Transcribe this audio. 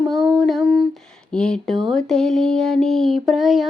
మౌనం ఎటో తెలియని ప్రయాణం.